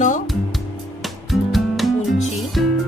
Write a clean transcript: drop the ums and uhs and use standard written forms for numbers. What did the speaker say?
उंची.